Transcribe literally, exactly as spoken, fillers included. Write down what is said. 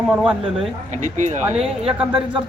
प्रमाण वाढलेलं आहे आणि एकंदरीत जर.